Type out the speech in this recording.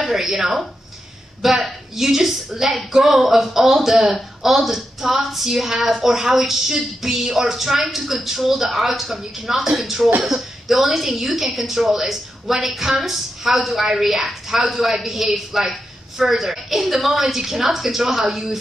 You know? But you just let go of all the thoughts you have or how it should be or trying to control the outcome. You cannot control it. The only thing you can control is when it comes, how do I react? How do I behave like further? In the moment, you cannot control how you